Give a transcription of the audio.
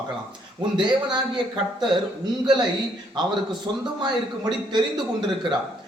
பார்க்கலாம். உன் தேவனாகிய கர்த்தர் உங்களை அவருக்கு சொந்தமாக இருக்கும்படி தெரிந்து கொண்டிருக்கிறார்.